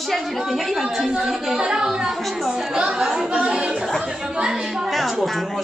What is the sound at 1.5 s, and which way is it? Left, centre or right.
Speech, centre.